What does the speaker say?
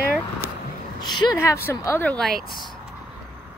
There should have some other lights.